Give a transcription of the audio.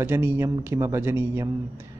பஜனீயம் கிம பஜனீயம்.